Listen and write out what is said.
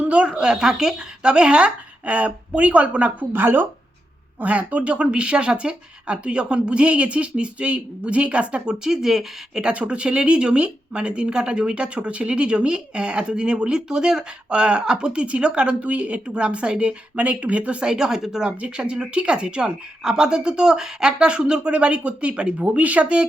সুন্দর থাকে। তবে হ্যাঁ, পরিকল্পনা খুব ভালো। হ্যাঁ, তোর যখন বিশ্বাস আছে আর তুই যখন বুঝেই গেছিস, নিশ্চয়ই বুঝেই কাজটা করছিস যে এটা ছোটো ছেলেরই জমি, মানে 3 কাঠা জমিটা ছোটো ছেলেরই জমি। এতদিনে বললি তোদের আপত্তি ছিল, কারণ তুই একটু গ্রাম সাইডে, মানে একটু ভেতর সাইডে হয়তো তোর অবজেকশান ছিল। ঠিক আছে, চল, আপাতত তো একটা সুন্দর করে বাড়ি করতেই পারি, ভবিষ্যতে।